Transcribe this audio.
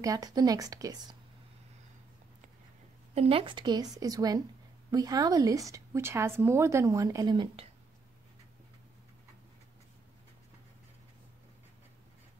At the next case. The next case is when we have a list which has more than one element.